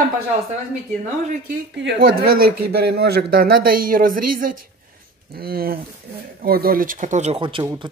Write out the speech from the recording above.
Пожалуйста, возьмите ножики вперед. От великий бери ножик, да, надо її розрізати. От Олечка теж хоче.